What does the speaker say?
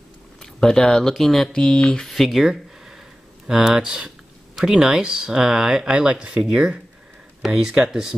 But looking at the figure, it's pretty nice. I like the figure. He's got this